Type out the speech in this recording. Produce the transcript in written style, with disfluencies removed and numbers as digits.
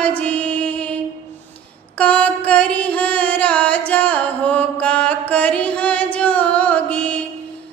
जी। का करिह राजा हो का करिह जोगी।